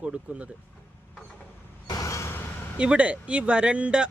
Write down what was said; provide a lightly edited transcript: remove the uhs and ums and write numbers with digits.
കൊടുക്കുന്നത്. ഇവിടെ ഈ വരണ്ട